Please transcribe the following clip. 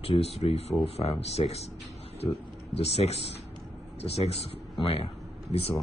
2, 3, 4, 5, 6. The six wire. This one.